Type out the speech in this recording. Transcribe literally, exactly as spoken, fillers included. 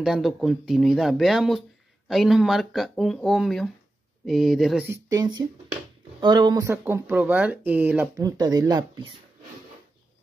Dando continuidad. Veamos, ahí nos marca un ohmio eh, de resistencia. Ahora vamos a comprobar eh, la punta del lápiz.